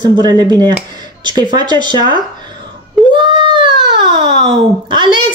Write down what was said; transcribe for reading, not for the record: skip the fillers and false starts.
Sâmburele bine ea. Și că-i face așa. Wow! Alex!